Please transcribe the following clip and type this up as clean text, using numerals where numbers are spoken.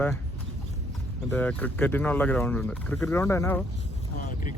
മറ്റേ ക്രിക്കറ്റിനുള്ള ഗ്രൗണ്ട് ഉണ്ട്. Cricket ground എന്നാ?